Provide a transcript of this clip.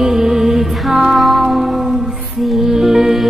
秋笑。